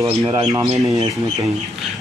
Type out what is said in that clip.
बाद मेरा नाम ही नहीं है इसमें कहीं।